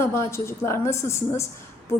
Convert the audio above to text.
Merhaba çocuklar, nasılsınız?